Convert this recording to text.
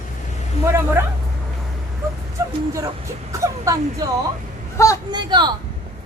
뭐라 뭐라? 어쩜 저렇게 콩방져? 내가.